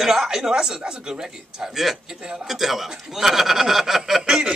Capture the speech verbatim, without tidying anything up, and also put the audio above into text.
You know, I, you know that's a that's a good record title. Yeah. Get the hell out. Get the hell out. Beat it.